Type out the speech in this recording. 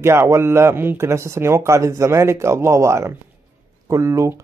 ولا ممكن أساسا يوقع للزمالك، الله اعلم. كله.